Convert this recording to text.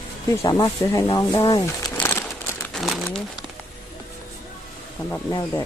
ที่สามารถซื้อให้น้องได้ อันนี้ สำหรับแมวเด็ก